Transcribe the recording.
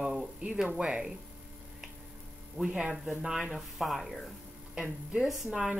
Either way, we have the Nine of Fire. And this Nine